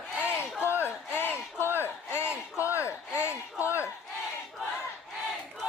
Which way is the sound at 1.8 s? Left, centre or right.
Left.